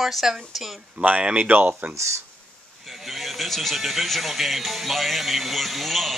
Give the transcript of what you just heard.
17. Miami Dolphins. This is a divisional game Miami would love.